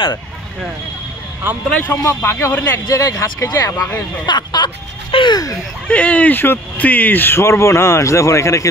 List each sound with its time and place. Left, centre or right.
1.5 s speech: right
2.0 s speech: left
3.0 s speech: left
4.3 s speech: left
5.1 s speech: left
5.9 s speech: centre; by 8.6 s left